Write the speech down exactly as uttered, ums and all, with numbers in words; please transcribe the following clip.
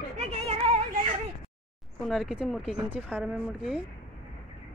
পনেরো কেজি মুরগি কিনছি, ফার্মের মুরগি।